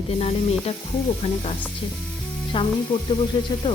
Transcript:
নাহলে মেয়েটা খুব ওখানে কাশছে। সামনেই পড়তে বসেছে তো।